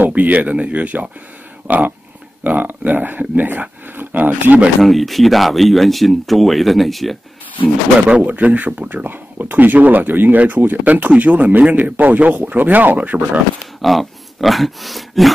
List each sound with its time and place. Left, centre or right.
0.0 s speech: right
2.4 s speech: right
4.8 s speech: centre
8.2 s speech: right
13.7 s speech: centre